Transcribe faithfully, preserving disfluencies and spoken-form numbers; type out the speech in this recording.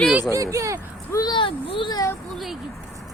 Zannediyorum. Buraya, buraya, buraya git.